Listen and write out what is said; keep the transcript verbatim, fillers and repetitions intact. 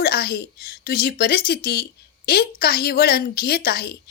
आहे. तुझी परिस्थिती एक काही वळण घेत आहे.